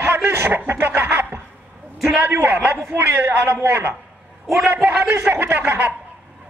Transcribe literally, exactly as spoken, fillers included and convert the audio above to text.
Hamishwa kutoka hapa, tunajua Magufuli anamuona. Unapohamishwa kutoka hapa.